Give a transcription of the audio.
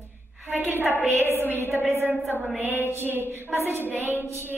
Vai que ele tá preso e tá precisando de sabonete, pasta de dente.